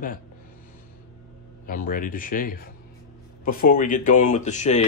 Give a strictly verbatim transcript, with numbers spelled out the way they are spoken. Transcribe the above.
That. I'm ready to shave. Before we get going with the shave,